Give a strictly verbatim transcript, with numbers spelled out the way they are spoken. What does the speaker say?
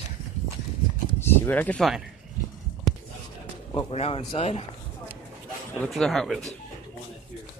See what I can find. Well, we're now inside. Look for the Hot Wheels.